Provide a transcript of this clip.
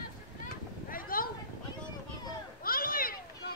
There you go.